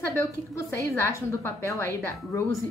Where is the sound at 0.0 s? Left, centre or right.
Left.